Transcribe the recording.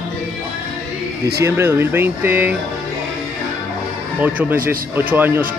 Diciembre de 2020, 8 meses, 8 años.